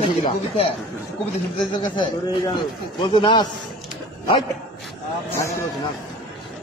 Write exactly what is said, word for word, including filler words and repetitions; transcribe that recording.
কবিতা কবিতা শুনতে কাছে বলছো নাচ, নাচ নাচ।